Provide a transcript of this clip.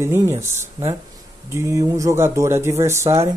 Linhas, né, de um jogador adversário.